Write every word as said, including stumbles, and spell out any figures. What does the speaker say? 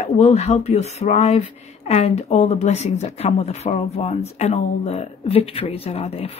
Will help you thrive, and all the blessings that come with the Four of Wands and all the victories that are there.